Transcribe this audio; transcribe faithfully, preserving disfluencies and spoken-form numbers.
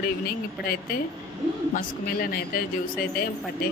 Evening. ఇప్పుడైతే Musk melon అయితే juice అయితే పట్టే.